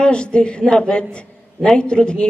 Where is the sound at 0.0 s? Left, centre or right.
Centre.